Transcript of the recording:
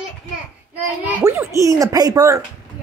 Were you eating the paper?